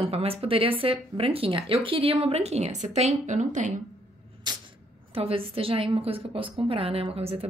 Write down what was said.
Mas poderia ser branquinha. Eu queria uma branquinha. Você tem? Eu não tenho. Talvez esteja aí uma coisa que eu posso comprar, né? Uma camiseta.